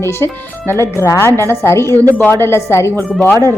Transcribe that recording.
நல்ல கிராண்டான saree. இது வந்து பார்டர்லெஸ் saree. உங்களுக்கு பார்டர்.